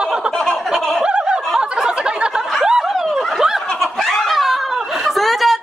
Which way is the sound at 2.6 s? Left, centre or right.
Centre.